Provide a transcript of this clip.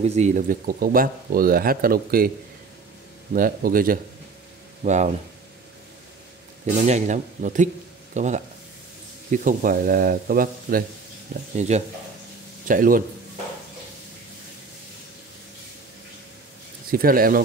Cái gì là việc của các bác, rồi hát karaoke. Đấy, ok chưa? Vào này. Thì nó nhanh lắm, nó thích các bác ạ. Chứ không phải là các bác đây. Đấy, nhìn chưa? Chạy luôn. Xin phép là em.